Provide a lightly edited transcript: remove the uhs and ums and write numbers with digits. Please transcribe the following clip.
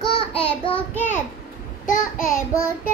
K A B cab, T A B.